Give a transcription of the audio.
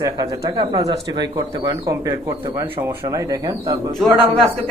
1000 টাকা। আপনারা জাস্টিফাই করতে পারেন, কম্পেয়ার করতে পারেন, সমস্যা নাই। দেখেন, তারপর জোড়াটা পাবে আজকে।